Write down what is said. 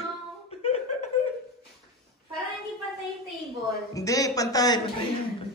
Parang hindi pantay yung table. Hindi, pantay, pantay.